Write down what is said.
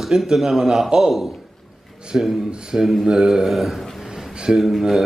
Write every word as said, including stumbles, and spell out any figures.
אונטערנעמען א עול פון פון פון.